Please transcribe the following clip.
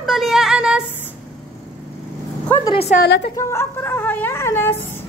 تفضل يا أنس، خذ رسالتك وأقرأها يا أنس.